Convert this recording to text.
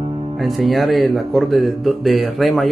A enseñar el acorde de re mayor.